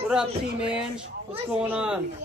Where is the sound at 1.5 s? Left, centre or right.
Centre.